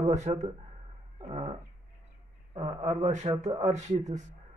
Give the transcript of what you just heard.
1888۔